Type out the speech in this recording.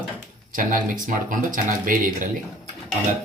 ಚೆನ್ನಾಗಿ ಮಿಕ್ಸ್ ಮಾಡಿಕೊಂಡು ಚೆನ್ನಾಗಿ ಬೇಯಲಿ. ಇದರಲ್ಲಿ ಒಂದು 10.